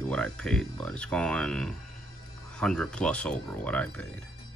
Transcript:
What I paid, but it's gone 100 plus over what I paid.